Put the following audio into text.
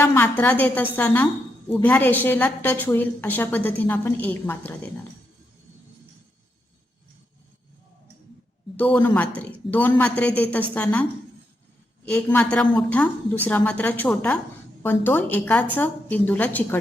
मात्रा देत असताना उभ्या रेषेला टच होईल अशा पद्धतीने आपण एक मात्रा देणार. दोन मात्रे देत असताना एक मात्रा मोठा, दुसरा मात्रा छोटा, पण तो एकाच बिंदूला चिकट.